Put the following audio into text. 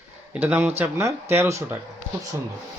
এটা দাম হচ্ছে আপনার 1300 টাকা, খুব সুন্দর।